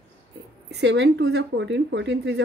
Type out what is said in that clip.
7 2 za 14, 14 3 za.